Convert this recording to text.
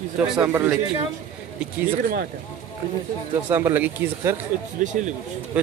91lik 200 20 aka. 91lik 240 35 53.